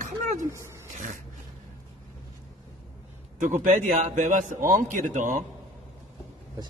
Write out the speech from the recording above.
카메라 좀. Tokopedia bebas ongkir dong.